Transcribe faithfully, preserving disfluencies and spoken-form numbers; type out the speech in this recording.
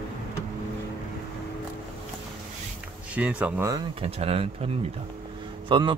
시인성은 괜찮은 편입니다. 썬루프.